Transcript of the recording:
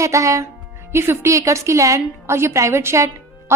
कहता है, ये 50 एकर्स की लैंड और ये प्राइवेट जेट।